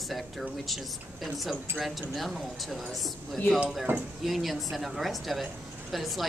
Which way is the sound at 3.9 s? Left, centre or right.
Right.